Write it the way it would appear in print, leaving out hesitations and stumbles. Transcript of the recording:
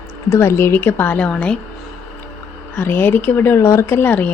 ഇത് വല്യഴിക്ക പാലമാണേ. അറിയായിരിക്കും, ഇവിടെ ഉള്ളവർക്കെല്ലാം അറിയാം.